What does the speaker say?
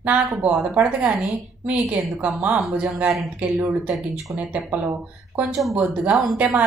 నాకు బోధపడదు గాని మీకెందుకమ్మా అంబుజం గారింటికెళ్ళి ఒళ్ళు తగ్గించుకునే తెప్పలో, కొంచెం బొద్దుగా ఉంటే.